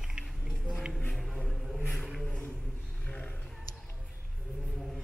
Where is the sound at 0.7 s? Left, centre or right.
Centre.